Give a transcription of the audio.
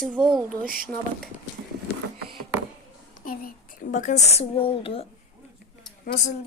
Sıvı oldu. Şuna bak. Evet. Bakın, sıvı oldu. Nasıl?